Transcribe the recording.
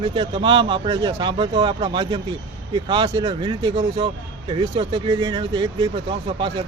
નિમિત્તે તમામ આપણે જે સાંભળતો હોય આપણા માધ્યમથી એ ખાસ એટલે વિનંતી કરું છું કે વિશ્વ ચકલી દિન નિમિત્તે એક દિવસ 365.